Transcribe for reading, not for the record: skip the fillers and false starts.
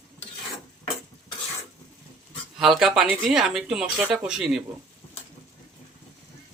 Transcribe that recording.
হালকা পানি দিয়ে আমি একটু মশলাটা কষিয়ে নেব।